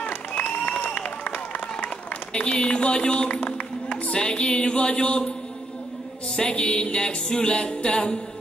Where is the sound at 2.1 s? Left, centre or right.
Left.